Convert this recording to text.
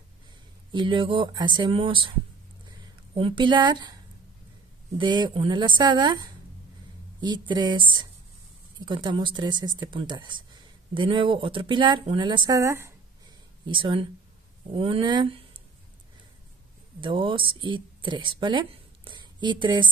Y luego hacemos un pilar de una lazada y tres, y contamos tres puntadas. De nuevo otro pilar, una lazada, y son 1, 2 y 3, ¿vale? Y tres.